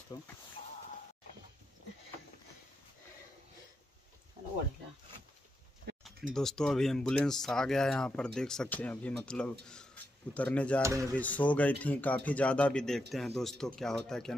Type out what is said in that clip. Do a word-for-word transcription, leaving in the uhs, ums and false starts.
तो दोस्तों अभी एम्बुलेंस आ गया है, यहाँ पर देख सकते हैं। अभी मतलब उतरने जा रहे हैं, अभी सो गई थी काफ़ी ज़्यादा। भी देखते हैं दोस्तों क्या होता है क्या।